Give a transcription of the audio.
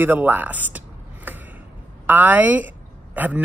The last. I have